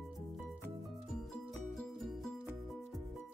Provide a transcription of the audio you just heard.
(no speech)